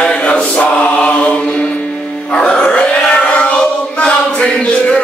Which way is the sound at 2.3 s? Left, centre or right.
Left.